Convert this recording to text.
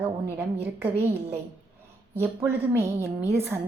உன்னிடம் இருக்கவே இல்லை. எப்பொழுதுமே என் மீது.